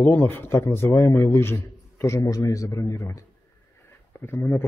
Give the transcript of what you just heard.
Салонов так называемые лыжи. Тоже можно и забронировать. Поэтому она.